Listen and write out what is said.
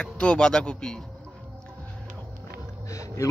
এত বাঁধাকপি।